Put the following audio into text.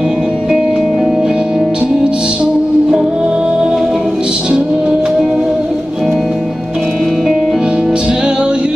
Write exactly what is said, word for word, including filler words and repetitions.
Did some monster tell you?